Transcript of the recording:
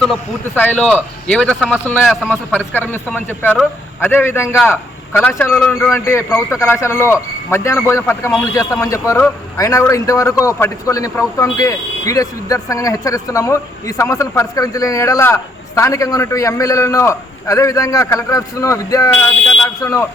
పూర్తి స్థాయిలో ఏవైతే సమస్యలు ఉన్నాయో ఆ సమస్యలు పరిష్కారం ఇస్తామని చెప్పారు. అదేవిధంగా కళాశాలలో ఉన్నటువంటి ప్రభుత్వ కళాశాలలో మధ్యాహ్న భోజన పథకం అమలు చేస్తామని చెప్పారు. అయినా కూడా ఇంతవరకు పట్టించుకోలేని ప్రభుత్వానికి పీడిఎస్ విద్యార్థి సంఘంగా హెచ్చరిస్తున్నాము. ఈ సమస్యలు పరిష్కరించలేని యెడల స్థానికంగా ఉన్నటువంటి ఎమ్మెల్యేలను, అదేవిధంగా కలెక్టర్ ఆఫీసులను, విద్యా అధికారుల ఆఫీసులను.